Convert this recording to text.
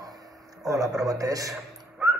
Hola, proba test.